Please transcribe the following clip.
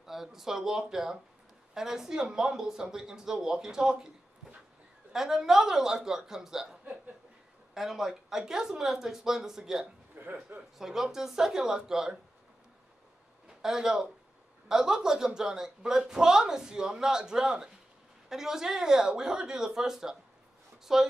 So I walk down, and I see him mumble something into the walkie-talkie. And another lifeguard comes out. And I'm like, I guess I'm going to have to explain this again. So I go up to the second lifeguard, and I go, I look like I'm drowning, but I promise you I'm not drowning. And he goes, yeah, we heard you the first time. So I